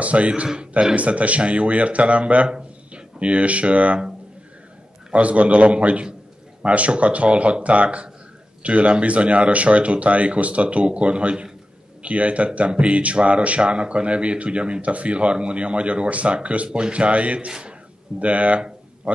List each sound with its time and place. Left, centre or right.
0.0 s a man's voice: right
0.6 s a man's voice: right
5.1 s a man's voice: right
17.5 s a man's voice: centre
18.2 s a man's voice: right